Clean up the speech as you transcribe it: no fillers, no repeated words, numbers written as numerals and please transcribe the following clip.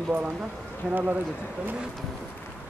Bu alanda kenarlara geçip.